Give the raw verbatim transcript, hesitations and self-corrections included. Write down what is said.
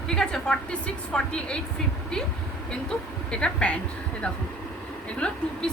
ঠিক আছে? Forty six, forty eight, fifty কিন্তু এটা প্যান্ট। এ দেখো, এগুলো টু পিস।